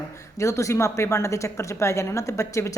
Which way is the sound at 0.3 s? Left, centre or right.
Left.